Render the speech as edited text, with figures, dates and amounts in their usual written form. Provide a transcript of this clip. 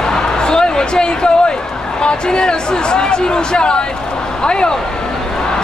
所以我建议各位把今天的事实记录下来，还有。